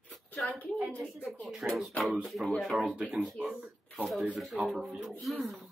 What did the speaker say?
John, can you take And this is cool. pictures? Transposed from a Charles Dickens book called David Copperfield.